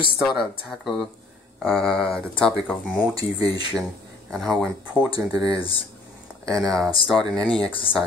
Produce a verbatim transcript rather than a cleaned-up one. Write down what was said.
Just thought I'd tackle uh, the topic of motivation and how important it is in uh, starting any exercise.